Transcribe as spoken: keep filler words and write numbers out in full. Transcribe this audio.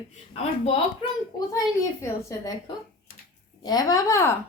আমার বক্রম কোথায় নিয়ে ফেলছে দেখো। এ বাবা।